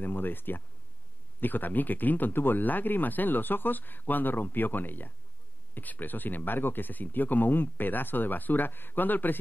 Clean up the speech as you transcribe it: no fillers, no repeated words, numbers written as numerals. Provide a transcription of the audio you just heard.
De modestia. Dijo también que Clinton tuvo lágrimas en los ojos cuando rompió con ella. Expresó, sin embargo, que se sintió como un pedazo de basura cuando el presidente